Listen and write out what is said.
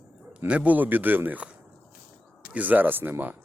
Не було біди в них. І зараз нема.